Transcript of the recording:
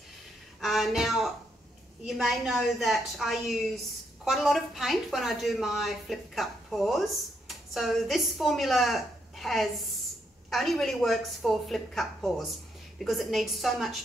Now, you may know that I use quite a lot of paint when I do my flip cup pours. So this formula only really works for flip cup pours because it needs so much.